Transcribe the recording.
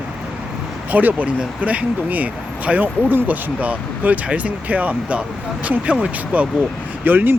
버려버리는 그런 행동이 과연 옳은 것인가, 그걸 잘 생각해야 합니다. 탕평을 추구하고 열린.